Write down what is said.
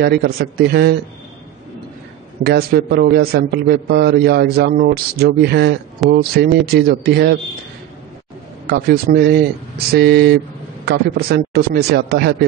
तैयारी कर सकते हैं। गैस पेपर हो गया, सैम्पल पेपर या एग्ज़ाम नोट्स जो भी हैं वो सेम ही चीज़ होती है। काफ़ी उसमें से काफ़ी परसेंट उसमें से आता है।